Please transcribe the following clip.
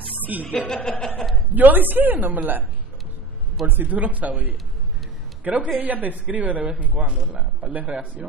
Sí. Yo diciendo, ¿verdad? Por si tú no sabías. Creo que ella te escribe de vez en cuando, ¿verdad? Un par de reacciones.